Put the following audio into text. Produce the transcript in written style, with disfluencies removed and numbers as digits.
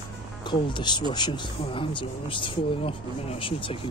Coldest Russian. My hands are almost falling off in a minute. I should have taken